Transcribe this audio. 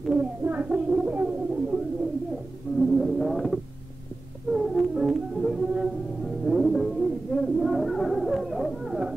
No, I can't.